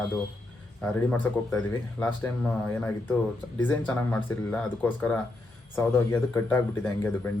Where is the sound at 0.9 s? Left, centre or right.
Centre.